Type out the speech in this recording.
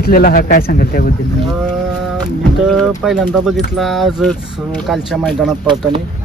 घेतलेला हा, काय सांगाल त्याबद्दल? मी तर पहिल्यांदा बघितला आजच, कालच्या मैदानात पळताना.